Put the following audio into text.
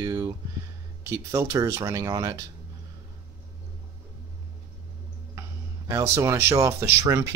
To keep filters running on it. I also want to show off the shrimp.